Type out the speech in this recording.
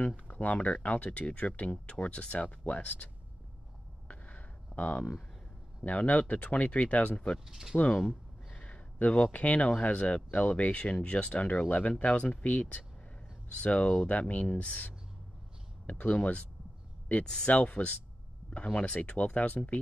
Kilometer altitude, drifting towards the southwest. Now note the 23,000 foot plume. The volcano has a elevation just under 11,000 feet, so that means the plume was itself was, I want to say, 12,000 feet.